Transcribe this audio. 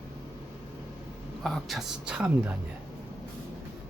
꽉 차갑니다, 이제.